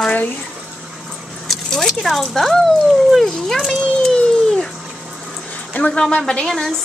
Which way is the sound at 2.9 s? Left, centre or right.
Centre.